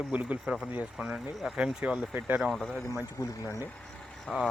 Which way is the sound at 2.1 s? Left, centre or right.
Right.